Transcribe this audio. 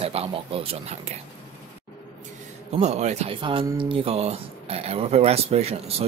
細胞膜嗰度進行嘅。咁啊，我哋睇翻呢個aerobic respiration 需